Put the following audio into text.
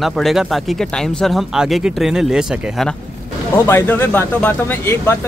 पड़ेगा ताकि के टाइम सर हम आगे की ट्रेनें ले सके, है ना। ओ by the way, बातों बातों में एक बात।